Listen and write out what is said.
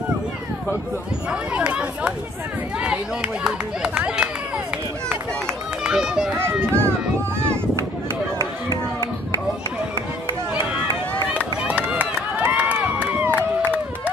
They normally do that.